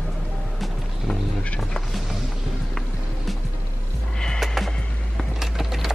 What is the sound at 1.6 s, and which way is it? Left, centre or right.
Music, centre.